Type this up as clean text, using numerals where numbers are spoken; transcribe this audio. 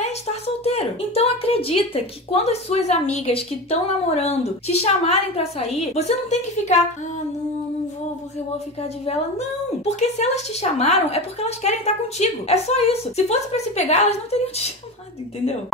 É estar solteiro. Então acredita que quando as suas amigas que estão namorando te chamarem pra sair, você não tem que ficar, ah, não, não vou porque eu vou ficar de vela. Não, porque se elas te chamaram é porque elas querem estar contigo. É só isso. Se fosse pra se pegar, elas não teriam te chamado, entendeu?